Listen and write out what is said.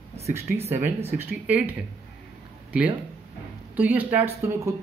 67, 68 है। क्लियर? तो ये स्टैट्स तुम्हें खुद।